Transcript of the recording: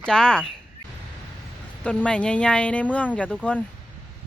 จ้า ต้นไม้ใหญ่ๆในเมืองจ้ะทุกคน